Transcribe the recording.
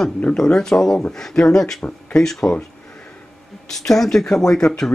That's all over. They're an expert. Case closed. It's time to wake up to